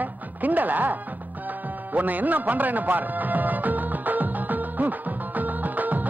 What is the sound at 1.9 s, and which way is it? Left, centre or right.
Speech, right.